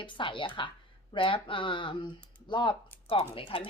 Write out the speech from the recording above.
ปใสอะค่ะ wrap รอบกล่องเลยค่ะ